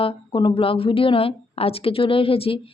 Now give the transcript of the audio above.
কোনো blog video নয়, আজকে চলে এসেছি।